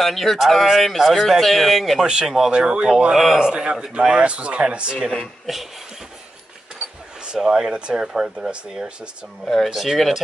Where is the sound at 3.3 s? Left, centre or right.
Right.